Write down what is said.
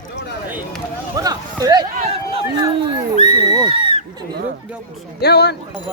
A1.